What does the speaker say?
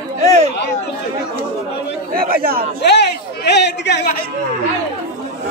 এই ভাইজান, এই এদিকে।